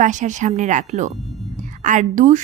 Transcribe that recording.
বাসার সামনে রাখলো আর।